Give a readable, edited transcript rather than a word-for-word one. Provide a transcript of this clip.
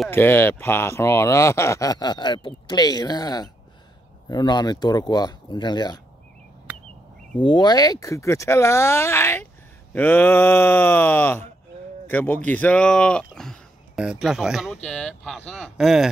แกผ่าขนนะ ปกเกลนะ นอนในตัวกว่าผมช่างเรีย โว้ยคือเกิดอะไร แกบอกกี่เสือ ตลาดไฟ